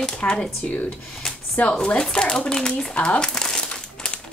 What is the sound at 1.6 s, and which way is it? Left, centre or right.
Chopping, left.